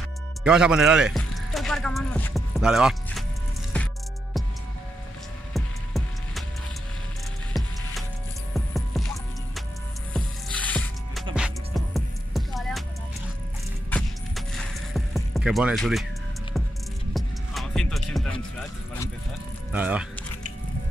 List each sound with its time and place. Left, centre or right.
0.4 s speech: centre
3.7 s music: centre
5.5 s music: centre
7.5 s music: centre
10.1 s music: centre
13.8 s music: centre
17.1 s music: centre
19.7 s speech: centre